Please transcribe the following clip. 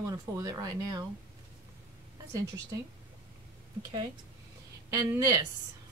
Want to fool with it right now. That's interesting. Okay. And this.